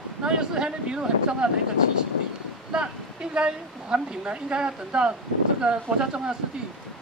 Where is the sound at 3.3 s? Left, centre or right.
Right.